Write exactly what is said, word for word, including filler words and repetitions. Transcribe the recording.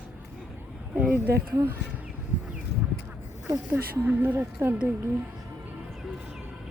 এই দেখো কত সুন্দর একটা দিঘি।